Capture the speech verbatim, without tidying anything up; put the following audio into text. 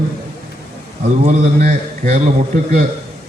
അതുപോലെ തന്നെ കേരളം ഒട്ടുക്ക്.